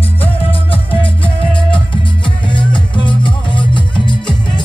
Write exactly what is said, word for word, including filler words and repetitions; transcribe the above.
Pero no te creo porque te conozco. Dices